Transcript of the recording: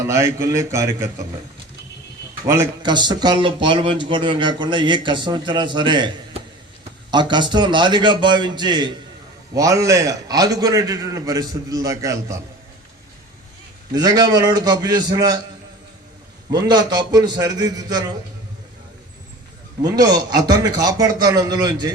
నాయకుల్ని, కార్యకర్తల్ని వాళ్ళ కష్టకాలంలో పాలు పంచుకోవడమే కాకుండా ఏ కష్టం వచ్చినా సరే ఆ కష్టం నాదిగా భావించి వాళ్ళని ఆదుకునేటటువంటి పరిస్థితుల దాకా వెళ్తాను. నిజంగా మనోడు తప్పు చేసినా ముందు ఆ తప్పును సరిదిద్దుతాను, ముందు అతన్ని కాపాడుతాను అందులోంచి.